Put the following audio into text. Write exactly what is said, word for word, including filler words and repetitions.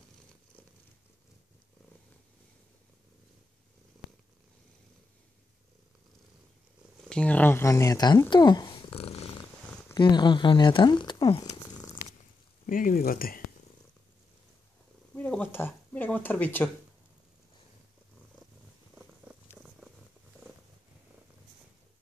¿Quién ronronea tanto? ¿Quién ronronea tanto? Mira qué bigote. Mira cómo está, mira cómo está el bicho.